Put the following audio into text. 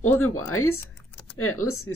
Otherwise, else.